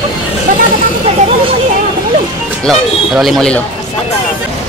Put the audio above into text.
बता बता के रोली मोली है, लो रोली मोली लो।